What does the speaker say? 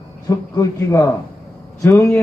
첫 걷기가 정의.